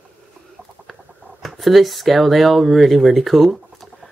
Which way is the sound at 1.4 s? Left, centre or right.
Centre.